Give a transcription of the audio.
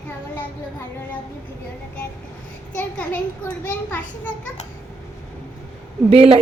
কেমন লাগলো? ভালো লাগলো ভিডিওটাকে একটা কমেন্ট করবেন, পাশে থাকা বেল।